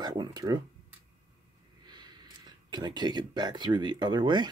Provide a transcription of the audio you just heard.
That one through. Can I take it back through the other way?